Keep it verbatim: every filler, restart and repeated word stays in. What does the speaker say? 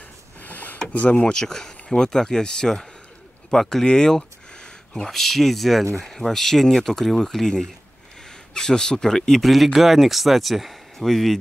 Замочек. Вот так я все поклеил. Вообще идеально. Вообще нету кривых линий. Все супер. И прилегание, кстати, вы видите.